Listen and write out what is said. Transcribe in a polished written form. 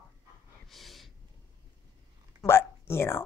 But, you know.